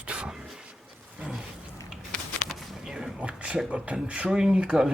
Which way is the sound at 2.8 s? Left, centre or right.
Centre.